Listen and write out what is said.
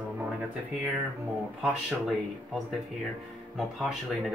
More negative here, more partially positive here, more partially negative.